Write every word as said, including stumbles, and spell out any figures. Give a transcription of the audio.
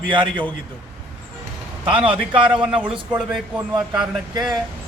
ಬಿಹಾರಿಗೆ ಹೋಗಿದ್ದು. ತಾನು ಅಧಿಕಾರವನ್ನು ಉಳಿಸ್ಕೊಳ್ಬೇಕು ಅನ್ನುವ ಕಾರಣಕ್ಕೆ.